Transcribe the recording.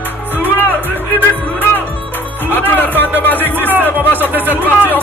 À tous les fans de Magic System, on va chanter cette partie.